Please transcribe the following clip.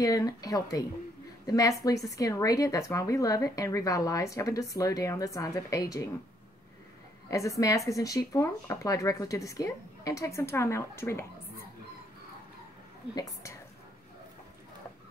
Skin healthy. The mask leaves the skin radiant, that's why we love it, and revitalized, helping to slow down the signs of aging. As this mask is in sheet form, apply directly to the skin and take some time out to relax. Next.